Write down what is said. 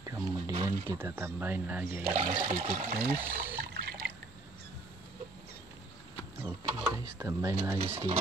Kemudian kita tambahin lagi airnya sedikit guys. Oke guys, tambahin lagi sedikit.